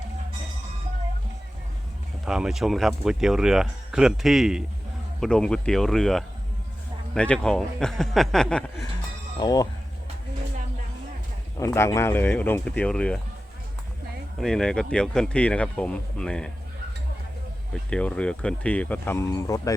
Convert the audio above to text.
พามาชมครับก๋วยเตี๋ยวเรือเคลื่อนที่ อุดมก๋วยเตี๋ยวเรือ ไหนเจ้าของ โอ้ มันดังมากเลยอุดมก๋วยเตี๋ยวเรือ นี่เลยก๋วยเตี๋ยวเคลื่อนที่นะครับ ผมนี่ ก๋วยเตี๋ยวเรือเคลื่อนที่ก็ทำรถได้